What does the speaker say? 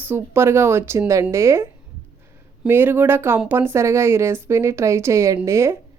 సూపర్గా వచ్చిందండి. మీరు కూడా కంపల్సరిగా ఈ రెసిపీని ట్రై చేయండి.